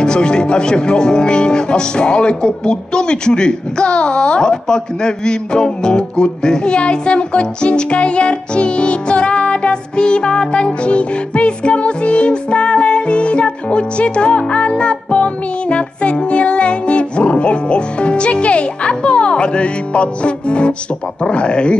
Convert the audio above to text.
Co vždy a všechno umí a stále kopu do mičudy. Gól. A pak nevím domů kudy. Já jsem kočička Jarčí, co ráda zpívá, tančí. Pejska musím stále hlídat, učit ho a napomínat. Sedni, lehni. Vrhov, hov. Čekej a pojď. A dej pac, stopa trhej.